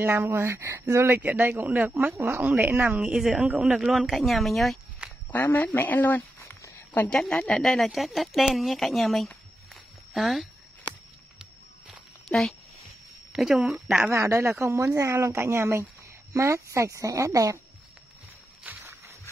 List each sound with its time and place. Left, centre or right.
0.0 s speech: right
1.6 s speech: right
2.9 s a woman's voice: centre
5.3 s speech: left
7.1 s speech: centre
7.6 s speech: centre
12.3 s speech: centre
13.3 s speech: centre
14.1 s speech: right
15.0 s speech: right
18.6 s a sound: right